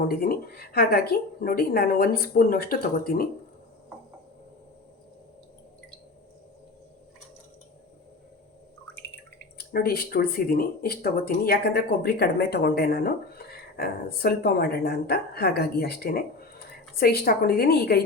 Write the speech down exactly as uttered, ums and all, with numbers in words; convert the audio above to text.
ತೊಗೊಂಡಿದ್ದೀನಿ. ಹಾಗಾಗಿ ನೋಡಿ, ನಾನು ಒಂದು ಸ್ಪೂನ್ನಷ್ಟು ತೊಗೋತೀನಿ. ನೋಡಿ, ಇಷ್ಟು ಉಳಿಸಿದ್ದೀನಿ, ಇಷ್ಟು ತೊಗೋತೀನಿ. ಯಾಕಂದರೆ ಕೊಬ್ಬರಿ ಕಡಿಮೆ ತೊಗೊಂಡೆ ನಾನು, ಸ್ವಲ್ಪ ಮಾಡೋಣ ಅಂತ, ಹಾಗಾಗಿ ಅಷ್ಟೇ. ಸೊ ಇಷ್ಟು ಹಾಕ್ಕೊಂಡಿದ್ದೀನಿ ಈಗ.